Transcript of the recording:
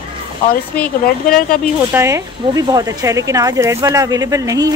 और इसमें एक रेड कलर का भी होता है, वो भी बहुत अच्छा है, लेकिन आज रेड वाला अवेलेबल नहीं है।